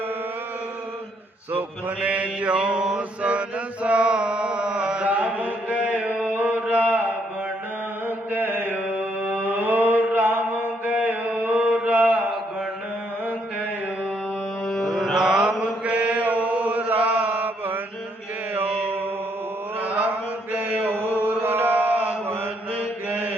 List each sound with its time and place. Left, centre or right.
1.5 s mantra: right
5.0 s chant: right
6.3 s mantra: right
8.0 s mantra: right
14.7 s mantra: centre
14.9 s mantra: centre; by 17.7 s right
19.8 s chant: right
20.5 s mantra: right